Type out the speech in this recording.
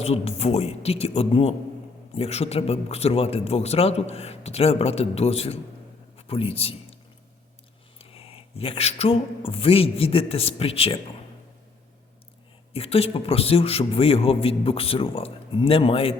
Двоє, тільки одно. Якщо треба буксирувати двох зразу, то треба брати дозвіл в поліції. Якщо ви їдете з причепом і хтось попросив, щоб ви його відбуксирували, не маєте.